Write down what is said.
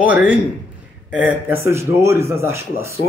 Porém, essas dores nas articulações,